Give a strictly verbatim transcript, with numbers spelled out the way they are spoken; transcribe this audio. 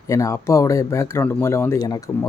ஏன்னா அப்பாவுடைய பேக்ரவுண்டு மூலம் வந்து எனக்கு.